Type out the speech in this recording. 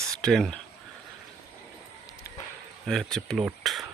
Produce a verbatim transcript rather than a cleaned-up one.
Ten. এই হচ্ছে plot.